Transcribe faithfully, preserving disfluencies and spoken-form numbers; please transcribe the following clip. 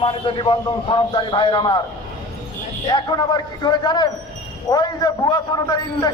সম্মানিত নিবন্ধন সনদধারী ভাইয়ের আমার, এখন আবার কি করে জানেন? ওই যে ভুয়া সনদের ইন্ডেক্স।